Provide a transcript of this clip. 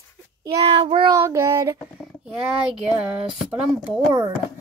Yeah, we're all good. Yeah, I guess, but I'm bored.